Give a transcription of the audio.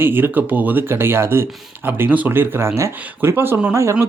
இருக்க போவது கிடையாது அப்படின்னு சொல்லியிருக்கிறாங்க. குறிப்பாக சொல்லணும்னா 200.